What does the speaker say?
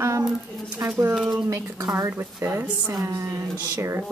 I will make a card with this and share it.